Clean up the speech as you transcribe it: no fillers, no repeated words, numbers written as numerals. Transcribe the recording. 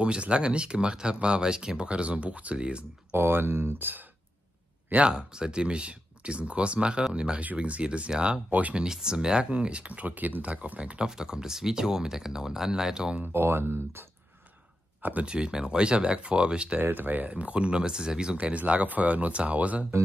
Warum ich das lange nicht gemacht habe, war, weil ich keinen Bock hatte, so ein Buch zu lesen. Und ja, seitdem ich diesen Kurs mache, und den mache ich übrigens jedes Jahr, brauche ich mir nichts zu merken. Ich drücke jeden Tag auf meinen Knopf, da kommt das Video mit der genauen Anleitung und habe natürlich mein Räucherwerk vorbestellt, weil ja im Grunde genommen ist es ja wie so ein kleines Lagerfeuer nur zu Hause.